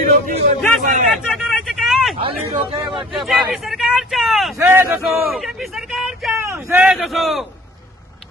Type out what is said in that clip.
या सरकारचं करायचं काय? बीजेपी सरकारच्या, बीजेपी सरकारच्या.